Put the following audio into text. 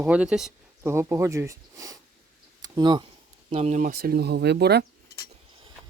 Погодитись, того погоджуюсь. Но нам нема сильного вибору.